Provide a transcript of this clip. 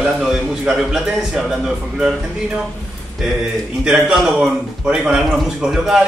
Hablando de música rioplatense, hablando de folclore argentino, interactuando por ahí con algunos músicos locales.